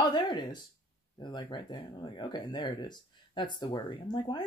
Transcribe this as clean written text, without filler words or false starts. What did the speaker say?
Oh, there it is. They're like right there. I'm like, okay, and there it is. That's the worry. I'm like, why